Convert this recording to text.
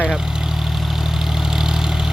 ครับ